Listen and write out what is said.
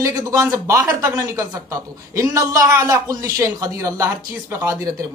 लेके दुकान से बाहर तक ना निकल सकता तू। इन्नल्लाह अला कुल्ली शैइन क़दीर, अल्लाह हर चीज पे कादिर है। तेरे।